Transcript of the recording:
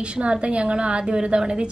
പരീക്ഷണാർത്ഥം ഞങ്ങൾ ആദ്യം ഒരു തവണ ഇത്.